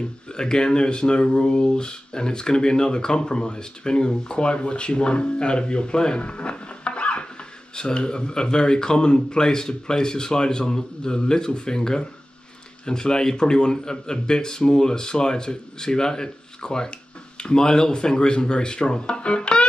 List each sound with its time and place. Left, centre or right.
0.3 s speech: left
6.2 s music: left
7.7 s speech: left